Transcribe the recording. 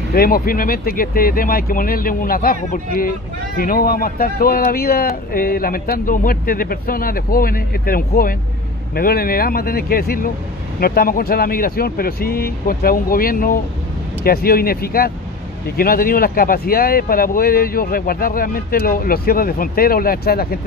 Creemos firmemente que este tema hay que ponerle un atajo, porque si no vamos a estar toda la vida lamentando muertes de personas, de jóvenes. Este era un joven, me duele en el alma tener que decirlo. No estamos contra la migración, pero sí contra un gobierno que ha sido ineficaz y que no ha tenido las capacidades para poder ellos resguardar realmente los cierres de frontera o la entrada de la gente.